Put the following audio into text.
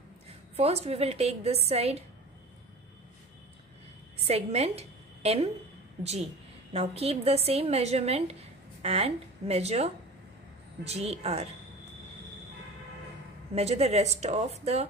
First we will take this side segment MG. Now keep the same measurement and measure GR. Measure the rest of the